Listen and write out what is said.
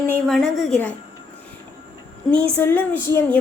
என்னை வணங்குகிறாய். நீ சொல்லும் விஷயம்.